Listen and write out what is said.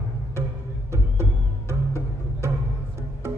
(no speech)